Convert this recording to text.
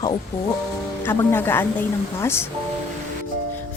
Nakaupo habang nag-aantay ng bus.